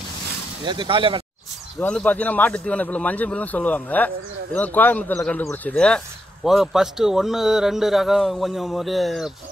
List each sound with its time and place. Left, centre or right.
0.7 s speech: centre
1.8 s speech: centre